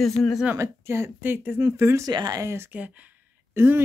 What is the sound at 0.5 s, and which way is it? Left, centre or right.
Speech, right.